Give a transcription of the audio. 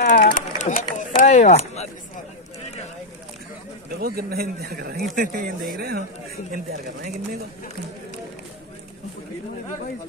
सही बात। देखो कितने इंतजार कर रहे हैं, देख रहे हो, इंतजार कर रहे हैं कितने को।